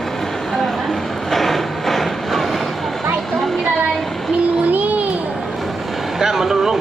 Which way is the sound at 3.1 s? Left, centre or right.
Centre.